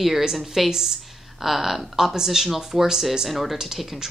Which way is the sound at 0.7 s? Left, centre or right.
Centre.